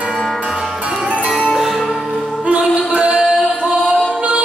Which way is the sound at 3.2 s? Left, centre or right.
Right.